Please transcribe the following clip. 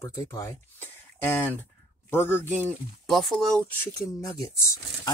Birthday pie. And Burger King Buffalo Chicken Nuggets.